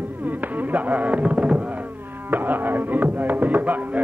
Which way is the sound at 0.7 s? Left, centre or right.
Right.